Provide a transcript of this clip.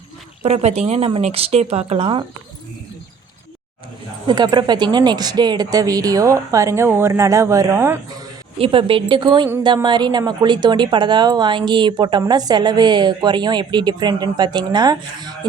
அப்புறம் பார்த்திங்கன்னா நம்ம நெக்ஸ்ட் டே பார்க்கலாம். இதுக்கப்புறம் பார்த்திங்கன்னா நெக்ஸ்ட் டே எடுத்த வீடியோ பாருங்கள், ஒவ்வொரு நாளாக வரும். இப்போ பெட்டுக்கும் இந்த மாதிரி நம்ம குழி தோண்டி படதாக வாங்கி போட்டோம்னா செலவு குறையும். எப்படி டிஃப்ரெண்ட்டுன்னு பார்த்தீங்கன்னா.